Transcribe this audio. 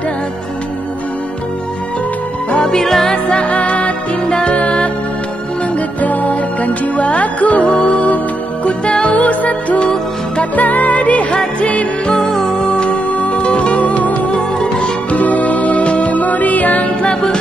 Padaku. Apabila saat indah menggetarkan jiwaku, ku tahu satu kata di hatimu. Memori yang telah.